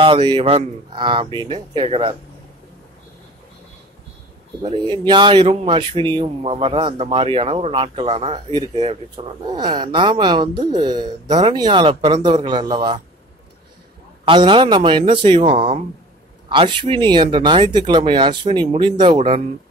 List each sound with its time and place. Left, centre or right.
0.0 s speech: right
4.6 s speech: right
14.2 s speech: right